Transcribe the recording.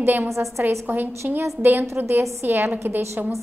Prendemos as 3 correntinhas dentro desse elo que deixamos.